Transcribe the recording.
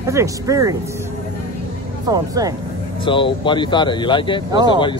That's an experience. That's all I'm saying. So what do you thought? You like it? Oh, what you